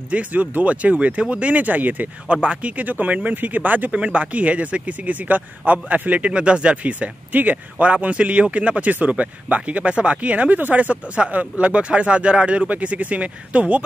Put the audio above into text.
Subjects जो दो बचे हुए थे वो देने चाहिए थे, और बाकी के जो कमिटमेंट फी के बाद जो पेमेंट बाकी है, जैसे किसी किसी का अब एफिलेटेड में 10,000 फीस है, ठीक है, और आप उनसे लिए हो कितना 2,500 रुपये, बाकी का पैसा बाकी है ना अभी तो लगभग 7,500 8,000 रुपये किसी किसी में, तो वो।